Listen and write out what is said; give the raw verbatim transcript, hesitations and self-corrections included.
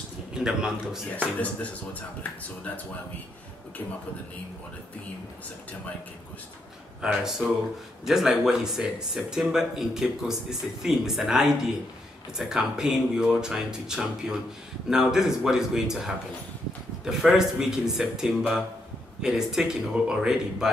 In the month of September. Yes, this, this is what's happening. So that's why we, we came up with the name or the theme, September in Cape Coast. All right, so just like what he said, September in Cape Coast is a theme, it's an idea, it's a campaign we're all trying to champion. Now, this is what is going to happen. The first week in September, it is taken already by